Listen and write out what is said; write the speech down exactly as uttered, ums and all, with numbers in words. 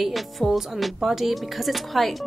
It falls on the body. Because it's quite